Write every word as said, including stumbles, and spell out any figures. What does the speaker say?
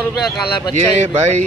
रुपया काला बच्चा। ये भाई।